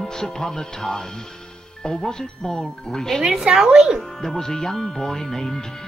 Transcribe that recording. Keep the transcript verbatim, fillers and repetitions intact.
Once upon a time, or was it more recent? Maybe it's Halloween. There was a young boy named